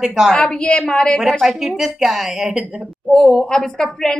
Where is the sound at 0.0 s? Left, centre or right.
Centre.